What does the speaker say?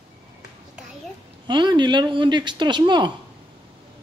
Kaya? Ha? Nilaro mo dextrose mo.